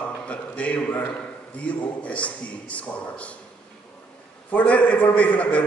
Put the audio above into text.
That they were DOST scholars. For the information of